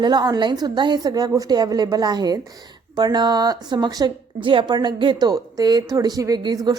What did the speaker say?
आपल्याला ऑनलाईनसुद्धा हे सगळ्या गोष्टी अवेलेबल आहेत, पण समक्ष जे आपण घेतो ते थोडीशी वेगळीच गोष्ट.